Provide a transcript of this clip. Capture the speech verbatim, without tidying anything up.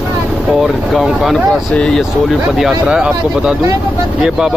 और गांव कानपुरा से ये सोलहवीं पद यात्रा है। आपको बता दूं ये बाबा।